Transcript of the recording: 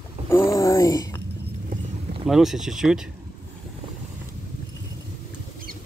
Ой. Маруся чуть-чуть.